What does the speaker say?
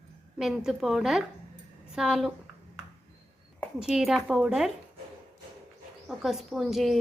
మెంతు powder సాలు, జీరా powder ఒక spoon.